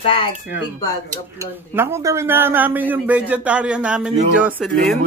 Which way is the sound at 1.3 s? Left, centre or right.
Centre.